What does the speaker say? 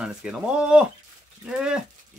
なんですけども、ね。